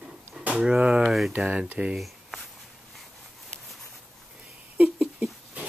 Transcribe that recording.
Roar, Dante.